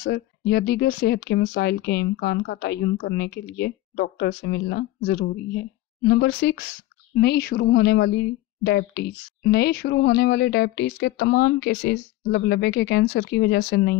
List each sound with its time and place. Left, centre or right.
0.0 s speech: left